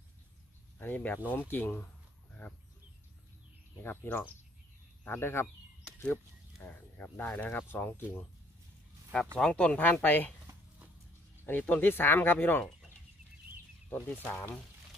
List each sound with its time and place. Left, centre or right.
0.7 s speech: left
3.8 s speech: left
6.6 s speech: left
9.4 s speech: centre
11.4 s speech: left
13.9 s speech: centre